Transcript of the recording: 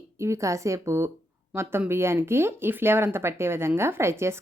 ఇవి కాసేపు మొత్తం బియ్యానికి ఈ ఫ్లేవర్ అంతా పట్టే విధంగా ఫ్రై.